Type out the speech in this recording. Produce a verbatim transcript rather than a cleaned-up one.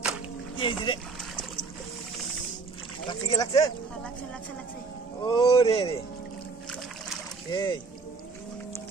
এই যে রে, লাগছে কি লাগছে? লাগছে লাগছে লাগছে। ও রে রে, এই।